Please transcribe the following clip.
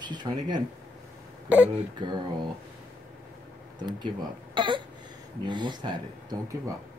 She's trying again. Good girl. Don't give up. You almost had it. Don't give up.